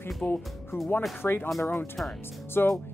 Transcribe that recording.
People who want to create on their own terms. So